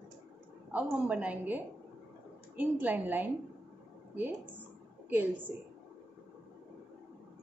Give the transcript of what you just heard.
अब हम बनाएंगे इंक्लाइन लाइन ये स्केल से।